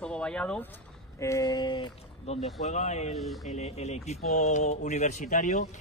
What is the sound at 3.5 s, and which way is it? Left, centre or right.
Speech, left.